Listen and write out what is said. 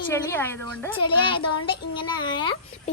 ചെളി ആയതുകൊണ്ട്. ചെളിയായതുകൊണ്ട് ഇങ്ങനെ ആയ.